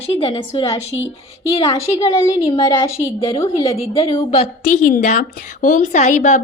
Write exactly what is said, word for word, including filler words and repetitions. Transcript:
ಧನಸ್ಸು ರಾಶಿ. ಈ ರಾಶಿಗಳಲ್ಲಿ ನಿಮ್ಮ ರಾಶಿ ಇದ್ದರೂ ಇಲ್ಲದಿದ್ದರೂ ಭಕ್ತಿಯಿಂದ ಓಂ ಸಾಯಿಬಾಬಾ.